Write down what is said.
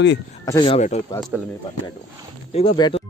अच्छा यहाँ बैठो, पास पहले मेरे पास बैठो, एक बार बैठो।